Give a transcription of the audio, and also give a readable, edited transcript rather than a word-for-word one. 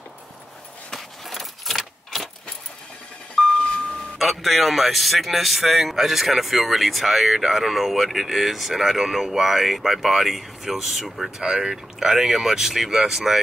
Update on my sickness thing. I just kind of feel really tired. I don't know what it is, and I don't know why my body feels super tired. I didn't get much sleep last night.